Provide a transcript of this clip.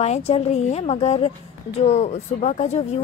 हवाएं चल रही हैं, मगर जो सुबह का जो व्यू।